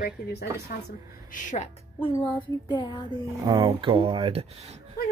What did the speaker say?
Breaking news, I just found some Shrek. We love you, Daddy. Oh, God.